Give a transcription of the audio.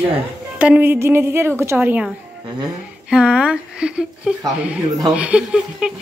तन्वी दीदी ने दी तेरे को कचौरियाँ। हाँ। बताओ।